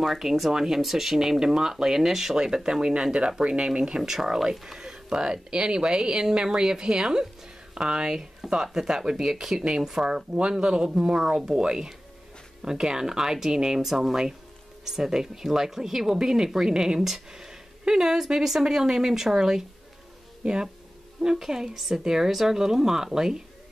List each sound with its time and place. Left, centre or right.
0.0 s speech: centre